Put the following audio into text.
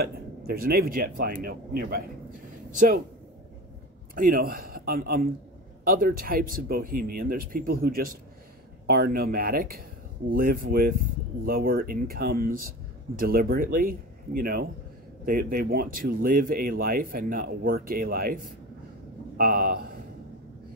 There's a Navy jet flying nearby. So, you know, on other types of bohemian, there's people who just are nomadic, live with lower incomes deliberately, you know. They want to live a life and not work a life.